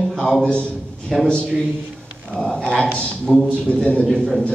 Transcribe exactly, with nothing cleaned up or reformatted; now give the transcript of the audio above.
How this chemistry uh, acts, moves within the different